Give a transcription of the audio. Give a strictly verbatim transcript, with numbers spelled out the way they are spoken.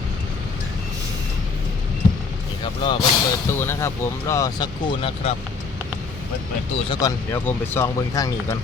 นี่ครับรอเพิ่นเปิดตู้นะครับ ผมรอสักครู่นะครับ เปิดเปิดตู้ซะก่อนเดี๋ยวผมไปซองเบิ่งทางนี้ก่อน